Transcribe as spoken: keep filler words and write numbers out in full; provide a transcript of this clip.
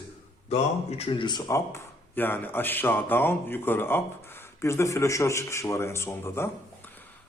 Down, üçüncüsü up. Yani aşağı down, yukarı up. Bir de flaşör çıkışı var en sonda da.